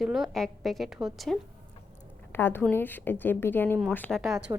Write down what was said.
এক প্যাকেট হচ্ছে রাঁধুনির যে বিরিয়ানি মশলাটা আছে।